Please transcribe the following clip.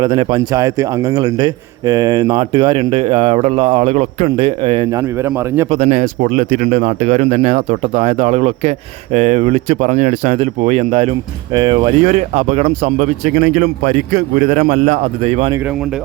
അതുപോലെ തന്നെ പഞ്ചായത്ത് അംഗങ്ങളുണ്ട്, നാട്ടുകാരുണ്ട്, അവിടെയുള്ള ആളുകളൊക്കെ ഉണ്ട്. ഞാൻ വിവരം അറിഞ്ഞപ്പോൾ തന്നെ സ്പോട്ടിലെത്തിയിട്ടുണ്ട്. നാട്ടുകാരും തന്നെ തൊട്ടത്താഴത്തെ ആളുകളൊക്കെ വിളിച്ച് പറഞ്ഞ അടിസ്ഥാനത്തിൽ പോയി. എന്തായാലും വലിയൊരു അപകടം സംഭവിച്ചെങ്കിലും പരിക്ക് ഗുരുതരമല്ല, അത് ദൈവാനുഗ്രഹം കൊണ്ട്.